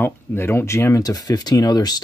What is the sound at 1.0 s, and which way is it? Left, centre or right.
Speech, left.